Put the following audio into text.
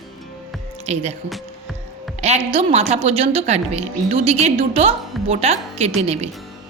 এই দেখো, একদম মাথা পর্যন্ত কাটবে, দুদিকে দুটো বোটা কেটে নেবে।